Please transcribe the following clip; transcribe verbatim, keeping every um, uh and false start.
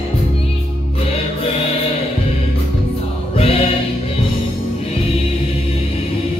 Get ready. It's already been released.